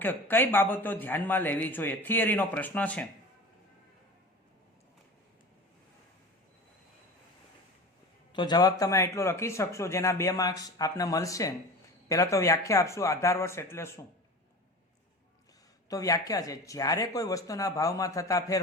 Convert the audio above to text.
કે કઈ બાબતો ધ્યાનમાં લેવી જોઈએ? થિયરીનો પ્રશ્ન છે. તો જવાબ તમે એટલો લખી શકશો, જેના 2 માર્ક્સ આપને મળશે. પહેલાં તો વ્યાખ્યા આપશું, આધાર વર્ષ એટલે શું? તો વ્યાખ્યા છે, જ્યારે કોઈ વસ્તુના ભાવમાં થતા ફેર.